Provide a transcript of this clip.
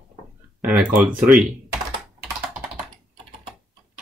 And I call it 3.